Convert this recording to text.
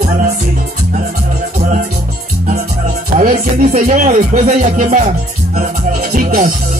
A ver, ¿quién dice yo? Después de ella, ¿quién va? Chicas.